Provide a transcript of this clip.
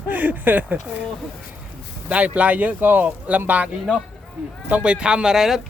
ได้ปลาเยอะก็ลำบากอีกเนาะ ต้องไปทำอะไรนะ